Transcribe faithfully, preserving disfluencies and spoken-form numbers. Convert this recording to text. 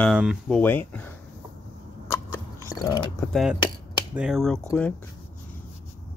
Um, we'll wait. Just uh, put that there real quick.